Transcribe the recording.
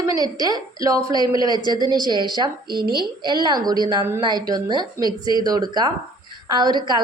Minute low ഫ്ലെയിമിൽ വെച്ചതിന് ശേഷം ഇനി എല്ലാം കൂടി നന്നായിട്ടൊന്ന് മിക്സ് ചെയ്ത് കൊടുക്കാം. ആ ഒരു